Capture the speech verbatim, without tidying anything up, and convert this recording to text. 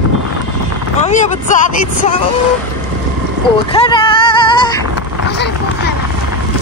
हामी अब जाँदैछौँ पोखरा। कसरी पोखरा?